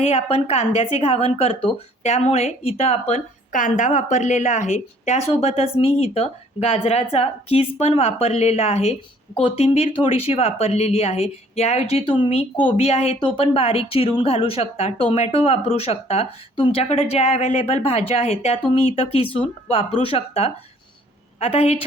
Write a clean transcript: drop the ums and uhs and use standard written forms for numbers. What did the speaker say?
हे आपण कांद्याचे घावण करतो, त्यामुळे इथं आपण कांदा वापरलेला आहे. त्यासोबतच मी इथं गाजराचा किस पण वापरलेला आहे, कोथिंबीर थोडीशी वापरलेली आहे. याऐवजी तुम्ही कोबी आहे तो पण बारीक चिरून घालू शकता, टोमॅटो वापरू शकता. तुमच्याकडे ज्या अवेलेबल भाज्या आहेत त्या तुम्ही इथं किसून वापरू शकता. आता हे.